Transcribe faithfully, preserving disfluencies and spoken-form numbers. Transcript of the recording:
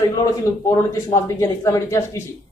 এগুলো হলো কিন্তু পৌরনীতি, সমাজবিজ্ঞান, ইসলামের ইতিহাস, কৃষি।